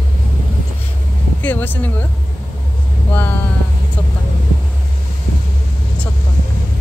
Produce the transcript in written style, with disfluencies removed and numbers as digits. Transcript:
그게 멋있는 거예요? 와, 미쳤다. 미쳤다.